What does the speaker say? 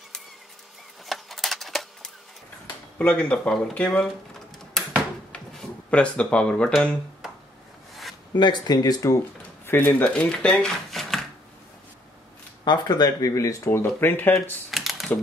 Plug in the power cable. Press the power button. Next thing is to fill in the ink tank. After that we will install the print heads. So